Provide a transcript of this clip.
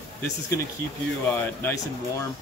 This is going to keep you nice and warm.